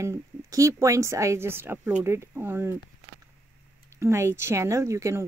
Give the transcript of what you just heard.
And key points I just uploaded on my channel. You can